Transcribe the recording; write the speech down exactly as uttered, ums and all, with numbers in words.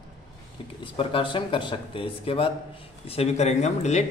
ठीक है, इस प्रकार से हम कर सकते हैं। इसके बाद इसे भी करेंगे हम डिलीट।